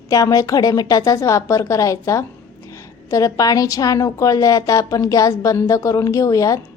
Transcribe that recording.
त्यामुळे खडे मिठाचाच वापर करायचा. तर पाणी छान उकळलं आहे, आता आपण गॅस बंद करून घेऊयात.